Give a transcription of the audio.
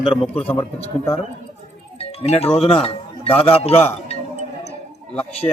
అందరూ మొక్కులు సమర్పించుకుంటారు. నిన్నటి రోజున దాదాపుగా 1,50,000.